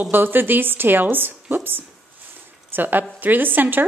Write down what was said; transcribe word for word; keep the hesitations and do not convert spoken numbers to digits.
Both of these tails, whoops, so up through the center.